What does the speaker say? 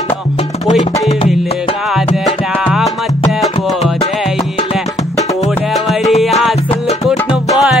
போயிட்டு விழுகாதடா மத்த போதையில. கூட வரியா சொல்லு கூட்டுன்னு போற.